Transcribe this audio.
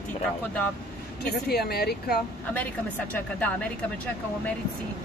Tako da... Čeka ti Amerika? Amerika me sad čeka, da, Amerika me čeka u Americi.